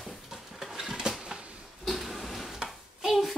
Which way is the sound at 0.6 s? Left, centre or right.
Centre.